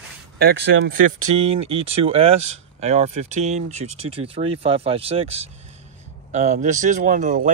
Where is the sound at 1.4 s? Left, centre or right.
Centre.